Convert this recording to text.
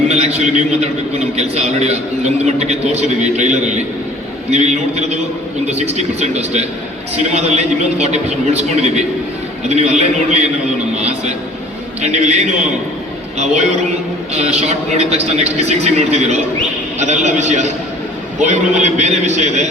ಇನ್ಮೇಲೆ ಆ್ಯಕ್ಚುಲಿ ನೀವು ಮಾತಾಡಬೇಕು. ನಮ್ಮ ಕೆಲಸ ಆಲ್ರೆಡಿ ಒಂದು ಮಟ್ಟಕ್ಕೆ ತೋರಿಸಿದ್ದೀವಿ ಟ್ರೈಲರಲ್ಲಿ. ನೀವು ಇಲ್ಲಿ ನೋಡ್ತಿರೋದು ಒಂದು 60% ಅಷ್ಟೇ. ಸಿನಿಮಾದಲ್ಲಿ ಇನ್ನೊಂದು 40% ಉಳಿಸ್ಕೊಂಡಿದ್ದೀವಿ. ಅದು ನೀವು ಅಲ್ಲೇ ನೋಡಲಿ ಅನ್ನೋದು ನಮ್ಮ ಆಸೆ. ಆ್ಯಂಡ್ ನೀವು ಏನು OYO room shot ನೋಡಿದ ತಕ್ಷಣ next kissing scene ನೋಡ್ತಿದ್ದೀರೋ, ಅದೆಲ್ಲ ವಿಷಯ. ಓಯೋ ರೂಮಲ್ಲಿ ಬೇರೆ ವಿಷಯ ಇದೆ.